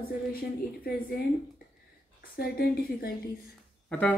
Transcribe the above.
Observation, it present certain difficulties. आता.